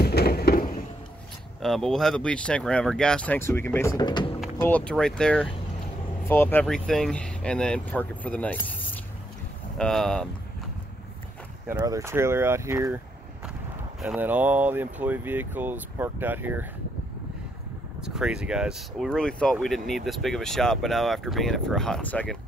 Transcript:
But we'll have the bleach tank, we're gonna have our gas tank, so we can basically pull up to right there, fill up everything, and then park it for the night. Got our other trailer out here, and then all the employee vehicles parked out here. It's crazy, guys. We really thought we didn't need this big of a shop, but now after being in it for a hot second,